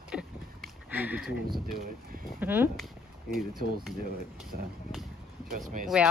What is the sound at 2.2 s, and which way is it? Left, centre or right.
Speech, centre.